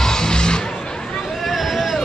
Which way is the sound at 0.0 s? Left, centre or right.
Left.